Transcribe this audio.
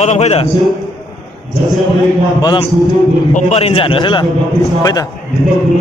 बदम खोइ त, बदम over inch हान्नुहोस् है ल, खोइ त।